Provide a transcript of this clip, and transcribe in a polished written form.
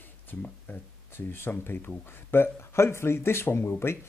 to some people. But hopefully this one will be.